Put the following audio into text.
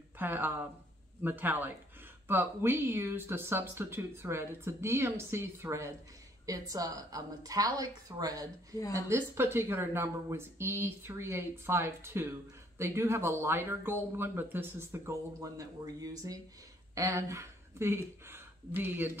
metallic. But we used a substitute thread. It's a DMC thread. It's a metallic thread. Yeah. And this particular number was E3852. They do have a lighter gold one, but this is the gold one that we're using. And the